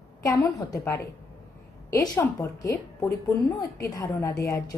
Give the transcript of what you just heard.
কেমন হতে পারে এ সম্পর্কে পরিপূর্ণ একটি ধারণা দেওয়ার জন্য।